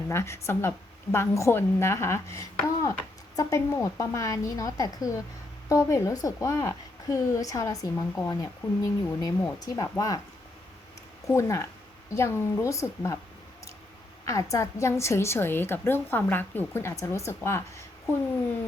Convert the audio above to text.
นะสำหรับบางคนนะคะ ก็จะเป็นโหมดประมาณนี้เนาะแต่คือตัวเบสรู้สึกว่าคือชาวราศีมังกรเนี่ยคุณยังอยู่ในโหมดที่แบบว่า คุณอะยังรู้สึกแบบ อาจจะยังเฉยๆกับเรื่องความรักอยู่ คุณอาจจะรู้สึกว่าคุณ